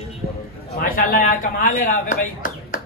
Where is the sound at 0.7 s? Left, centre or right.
Left.